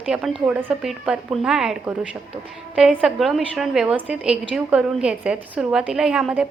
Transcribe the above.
आपण थोडंसं पीठ पुन्हा ॲड करू शकतो. तर हे सगळं मिश्रण व्यवस्थित एकजीव करून घ्यायचं आहे. सुरुवातीला ह्यामध्ये.